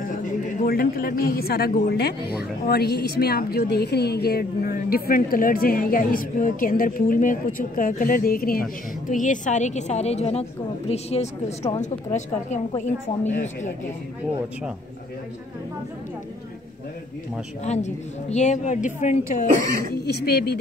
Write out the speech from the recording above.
Golden colour में है, ये सारा गोल्ड है। और ये इसमें आप जो देख रहे हैं ये डिफरेंट कलर्स हैं, या इस के अंदर फूल में कुछ कलर देख रहे हैं। तो ये सारे के सारे जो है ना प्रीशियस स्टोन्स को क्रश करके उनको इंक फॉर्म में यूज़ किया गया है। ओ अच्छा, माशाअल्लाह। हाँ जी, ये डिफरेंट इस पे भी।